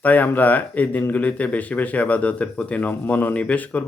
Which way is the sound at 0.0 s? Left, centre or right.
Left.